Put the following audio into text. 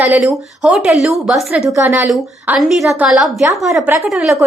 హోటళ్లు, వస్త్ర దుకాణాలు, అన్ని రకాల వ్యాపార ప్రకటనల.